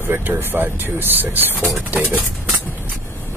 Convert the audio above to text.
Victor 5264 David.